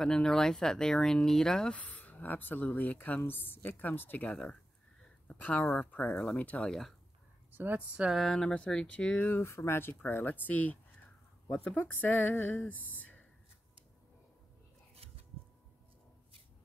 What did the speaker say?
In their life that they are in need of, absolutely, it comes together. The power of prayer, let me tell you. So that's number 32 for Magic Prayer. Let's see what the book says.